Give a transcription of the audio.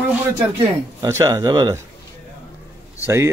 पूरे पूरे चरखे हैं। अच्छा, जबरदस्त, सही।